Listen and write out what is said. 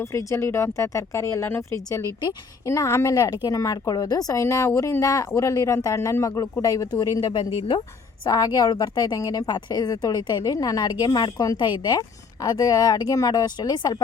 ಫ್ರಿಜ್ಜಲ್ಲಿ ಇಡುವಂಥ ತರಕಾರಿ ಎಲ್ಲನೂ ಫ್ರಿಜ್ಜಲ್ಲಿ ಇಟ್ಟು ಇನ್ನು ಆಮೇಲೆ ಅಡುಗೆನ ಮಾಡ್ಕೊಳ್ಳೋದು. ಸೊ ಇನ್ನು ಊರಲ್ಲಿರೋಂಥ ಅಣ್ಣನ ಮಗಳು ಕೂಡ ಇವತ್ತು ಊರಿಂದ ಬಂದಿದ್ಲು. ಸೊ ಹಾಗೆ ಅವಳು ಬರ್ತಾ ಇದ್ದಂಗೆ ಪಾತ್ರೆ ತೊಳಿತಾ ಇದ್ವಿ. ನಾನು ಅಡುಗೆ ಮಾಡ್ಕೊತಾ ಇದ್ದೆ. ಅದು ಅಡುಗೆ ಮಾಡೋ ಅಷ್ಟರಲ್ಲಿ ಸ್ವಲ್ಪ.